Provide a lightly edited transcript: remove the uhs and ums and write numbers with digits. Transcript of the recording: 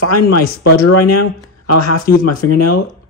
Find my spudger right now. I'll have to use my fingernail.